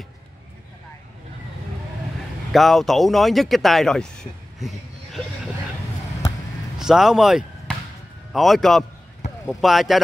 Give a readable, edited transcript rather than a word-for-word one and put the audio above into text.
Cao thủ nói nhức cái tay rồi. 60. Hỏi còm. Một pha trả.